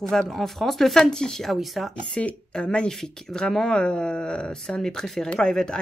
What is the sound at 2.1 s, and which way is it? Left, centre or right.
Speech, left.